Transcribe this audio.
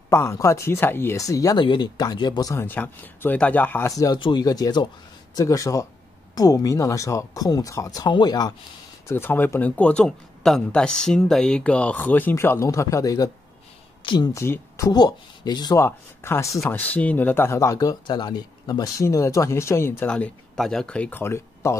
板块题材也是一样的原理，感觉不是很强，所以大家还是要注意一个节奏。这个时候不明朗的时候，控好仓位啊，这个仓位不能过重，等待新的一个核心票、龙头票的一个晋级突破。也就是说啊，看市场新一轮的带头大哥在哪里，那么新一轮的赚钱效应在哪里，大家可以考虑到。